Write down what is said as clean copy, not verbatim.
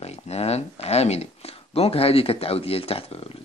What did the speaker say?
اثنان عاملين. Donc هذه كتعاود ليا لتحت.